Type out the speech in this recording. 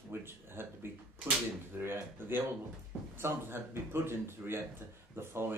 Which had to be put into the reactor. The old samples had to be put into the reactor the following.